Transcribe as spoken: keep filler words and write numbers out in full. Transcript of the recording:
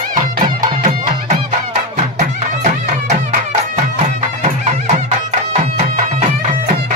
(no speech)